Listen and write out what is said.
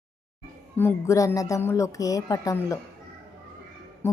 ముగ్గురు అన్నదమ్ములు ఒకే పటంలో.